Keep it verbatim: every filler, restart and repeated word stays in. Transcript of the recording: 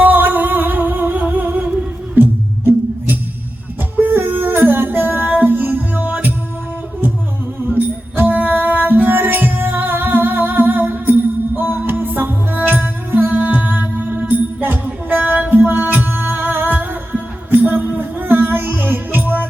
น เมื่อได้ยน อา เรีย องค์สำอาง ดังนางฟ้า ทำให้ตัว